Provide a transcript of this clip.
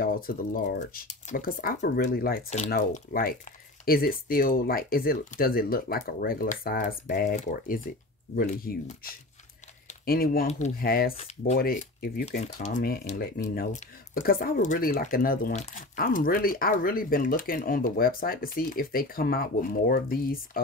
Y'all, to the large, because I would really like to know, like, is it still like, does it look like a regular size bag or is it really huge? Anyone who has bought it, if you can comment and let me know, because I would really like another one. I really been looking on the website to see if they come out with more of these.